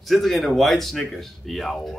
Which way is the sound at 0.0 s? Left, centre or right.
Centre.